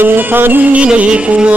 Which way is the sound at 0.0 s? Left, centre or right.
Right.